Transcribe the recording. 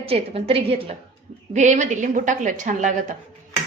कच्चे आहेत पण तरी घेतलं. भेळीमध्ये लिंबू टाकलं छान लागत.